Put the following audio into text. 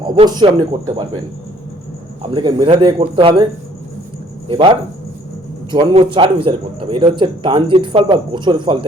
অবশ্যই আপনি করতে পারবেন। আপনাকে মেধা দিয়ে করতে হবে। এবার জন্ম চার্ট বিচার করতে হবে। এটা হচ্ছে ট্রানজিট ফল বা গোচর ফল।